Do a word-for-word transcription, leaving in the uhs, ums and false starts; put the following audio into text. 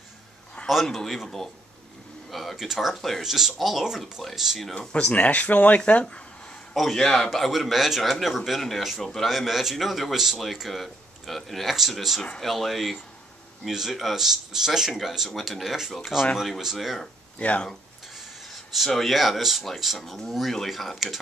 Unbelievable uh, guitar players, just all over the place, you know. Was Nashville like that? Oh yeah, I would imagine. I've never been to Nashville, but I imagine, you know, there was like a, a, an exodus of L A music uh, session guys that went to Nashville because the Oh, yeah. money was there. You Yeah. know? So yeah, there's like some really hot guitar.